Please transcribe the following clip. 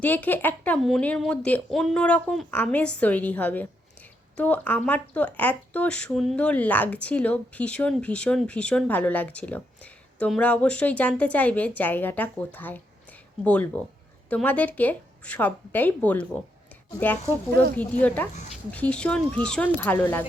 দেখে একটা মনের মধ্যে অন্যরকম আমেজ তৈরি হবে। তো আমার তো এত সুন্দর লাগছিল, ভীষণ ভীষণ ভীষণ ভালো লাগছিল। তোমরা অবশ্যই জানতে চাইবে জায়গাটা কোথায়, বলবো তোমাদেরকে, সবটাই বলবো। দেখো পুরো ভিডিওটা, ভীষণ ভীষণ ভালো লাগবে।